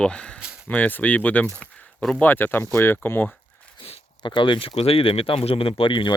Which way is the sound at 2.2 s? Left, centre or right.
Left.